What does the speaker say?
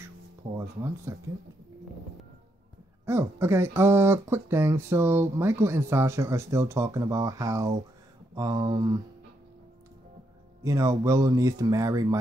Pause 1 second. Oh, okay. Quick thing. So Michael and Sasha are still talking about how, you know, Willow needs to marry